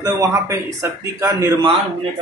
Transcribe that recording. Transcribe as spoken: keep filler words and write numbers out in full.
मतलब वहाँ पे शक्ति का निर्माण होने का।